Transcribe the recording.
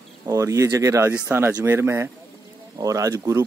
और ये जगह राजस्थान अजमेर में है। और आज गुरु